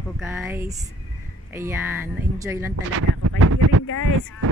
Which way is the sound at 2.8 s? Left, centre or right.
Right.